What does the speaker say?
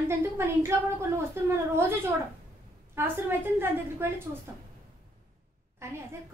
అంతెందుకు మన ఇంట్లో కూడా కొన్ని వస్తువులు మనం రోజు చూడం, అవసరమైతే దాని దగ్గరికి వెళ్ళి చూస్తాం. కానీ అదే.